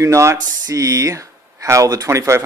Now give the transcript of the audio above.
Do not see how the 2500